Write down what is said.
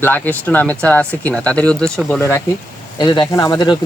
Black stone আমের চারা আছে কিনা, তাদের উদ্দেশ্য বলে রাখি, এই যে দেখেন আমাদেরও।